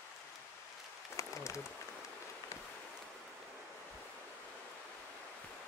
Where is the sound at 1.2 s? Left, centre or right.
Left.